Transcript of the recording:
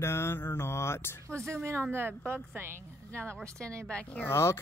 Done or not. We'll zoom in on the bug thing now that we're standing back here.